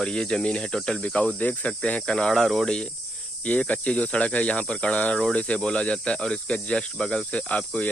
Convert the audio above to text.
और ये ज़मीन है टोटल बिकाऊ, देख सकते हैं कनाड़ा रोड, ये कच्ची जो सड़क है यहाँ पर कनाड़ा रोड इसे बोला जाता है। और इसके जस्ट बगल से आपको ये